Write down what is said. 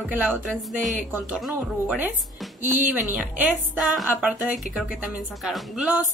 Creo que la otra es de contorno o rubores. Y venía esta, aparte de que creo que también sacaron gloss.